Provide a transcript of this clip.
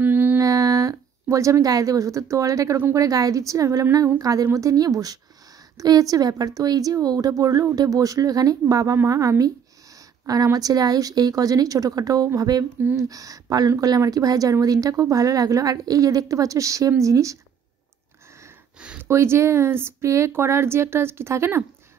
বলছে আমি গায়ে দিয়ে বসবো। তো তোয়ালেটাকে এরকম করে গায়ে দিচ্ছিলাম, আমি বললাম না, এখন কাঁধের মধ্যে নিয়ে বস। তো এই হচ্ছে ব্যাপার। তো এই যে ও উঠে পড়লো, উঠে বসলো এখানে, বাবা মা আমি আর আমার ছেলে আয়ুষ, এই কজনেই ছোটোখাটোভাবে পালন করলাম আর কি ভাইয়ের জন্মদিনটা, খুব ভালো লাগলো। আর এই যে দেখতে পাচ্ছ সেম জিনিস, ওই যে স্প্রে করার যে একটা কি থাকে না,